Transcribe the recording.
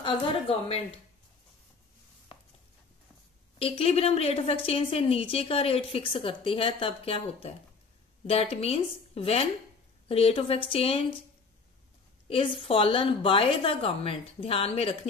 अगर government equilibrium rate of exchange से नीचे का रेट फिक्स करती है तब क्या होता है? That means when rate of exchange is fallen by the government, ध्यान में रखनी।